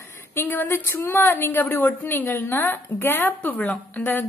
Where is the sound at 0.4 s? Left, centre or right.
Left.